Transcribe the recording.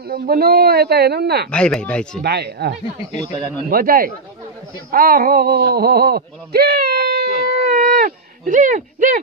बुनु यता हेर्नु न। भाइ भाइ भाइ चाहिँ। भाइ बजाइ। हो हो हो।